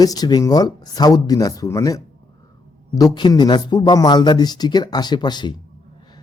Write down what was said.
West Bengal, south Dinajpur, মানে দক্ষিণ দিনাজপুর বা মালদা ডিস্ট্রিক্টের আশেপাশেই।